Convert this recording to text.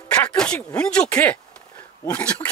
가끔씩 운 좋게.